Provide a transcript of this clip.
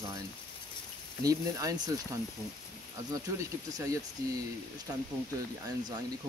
Sein. Neben den Einzelstandpunkten. Also natürlich gibt es ja jetzt die Standpunkte, die einen sagen, die